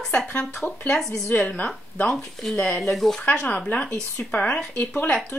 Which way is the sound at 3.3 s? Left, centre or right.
Left.